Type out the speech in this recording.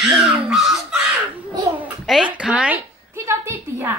哎，开，踢到弟弟啊！